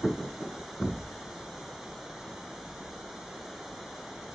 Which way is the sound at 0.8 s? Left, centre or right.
Centre.